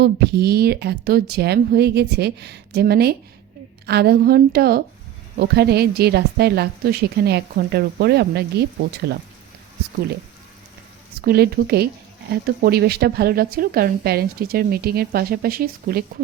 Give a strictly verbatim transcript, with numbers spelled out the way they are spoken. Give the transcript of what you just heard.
ভিড়, এত জ্যাম হয়ে গেছে যে মানে আধা ঘন্টাও ওখানে যে রাস্তায় লাগতো সেখানে এক ঘন্টার উপরে আমরা গিয়ে পৌঁছলাম স্কুলে। স্কুলে ঢুকেই এত পরিবেশটা ভালো লাগছিল, কারণ প্যারেন্টস টিচার মিটিংয়ের পাশাপাশি স্কুলে খুব।